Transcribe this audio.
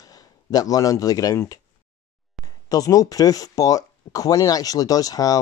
that run under the ground. There's no proof, but Quinnan actually does have